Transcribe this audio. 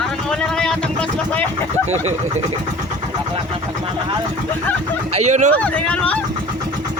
Parang wala na kaya atang basbas eh. Bulaklak ng pagmamahal. Ayun oh. Tingnan mo.